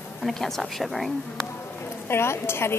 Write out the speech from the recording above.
And I can't stop shivering. I got Teddy.